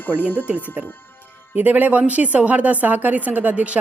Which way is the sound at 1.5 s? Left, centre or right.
Right.